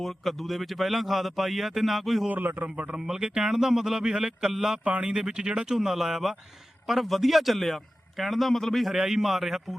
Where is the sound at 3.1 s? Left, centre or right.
Right.